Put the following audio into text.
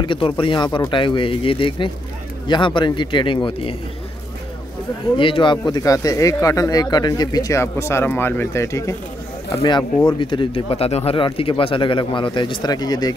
के तौर पर यहाँ पर उठाए हुए हैं, ये देख रहे हैं, यहाँ पर इनकी ट्रेडिंग होती है। ये जो आपको दिखाते हैं एक कार्टन के पीछे आपको सारा माल मिलता है, ठीक है। अब मैं आपको और भी तरीके बताता हूँ, हर आड़ती के पास अलग अलग माल होता है। जिस तरह की ये देख।